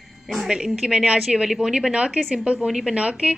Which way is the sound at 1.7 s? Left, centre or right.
Right.